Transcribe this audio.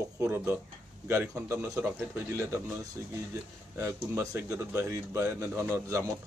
বকো ৰোডত গাড়ীখন তাৰমানে ৰখাই থৈ দিলে, তাৰমানে হৈছে কি যে কোনোবা চেক গেটত বা হেৰিত বা এনেধৰণৰ জামত।